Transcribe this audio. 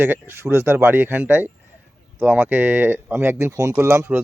সুরেশদার বাড়ি এখানটায়। তো আমি একদিন ফোন করলাম সুরেশ।